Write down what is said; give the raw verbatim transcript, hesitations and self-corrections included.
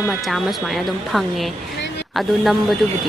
ꯃꯆꯥ ꯑꯃ ꯁꯨꯃꯥꯏꯅ ꯑꯗꯨꯝ ꯐꯪꯉꯦ꯫ ꯑꯗꯨ ꯅꯝꯕꯗꯨꯕꯨꯗꯤ।